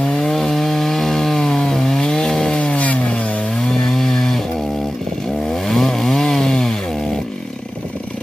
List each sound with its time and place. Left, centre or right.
0.1 s chainsaw: centre
2.8 s a sound: left
3.1 s chainsaw: left
3.5 s chainsaw: centre
5.5 s chainsaw: centre